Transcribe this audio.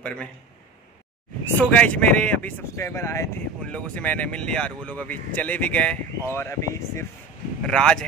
ऊपर में। So guys मेरे अभी सब्सक्राइबर आए थे, उन लोगों से मैंने मिल लिया और वो लोग अभी चले भी गए और अभी सिर्फ राज।